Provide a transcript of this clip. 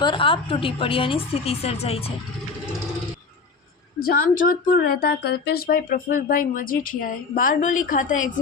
પર આબ તૂટી પડ્યાની સ્થિતિ સર્જાઈ છે. જામજોધપુર રહેતા કલ્પેશભાઈ પ્રફુલભાઈ મજીઠિયાએ બારડોલી ખાતે.